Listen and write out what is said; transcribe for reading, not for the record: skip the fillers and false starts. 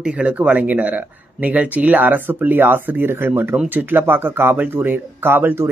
குட்டிகளுக்கு வழங்கினர். நிகழ்ச்சியில் அரசு பள்ளி ஆசிரியர்கள் மற்றும் சிட்லப்பாக்கம் காவல்துறை.